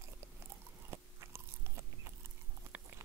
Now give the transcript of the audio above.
(no speech)